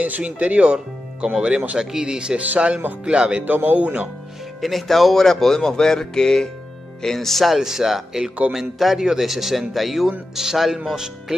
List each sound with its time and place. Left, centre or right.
0.0 s speech: right
2.4 s speech: right
3.4 s speech: right
4.6 s speech: centre